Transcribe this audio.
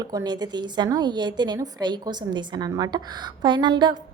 కొన్ని అయితే తీసాను. ఇవి అయితే నేను ఫ్రై కోసం తీసాను అనమాట. ఫైనల్గా.